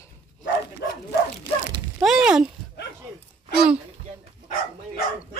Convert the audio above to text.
Ayan.